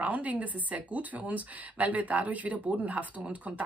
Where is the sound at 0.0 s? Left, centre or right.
Right.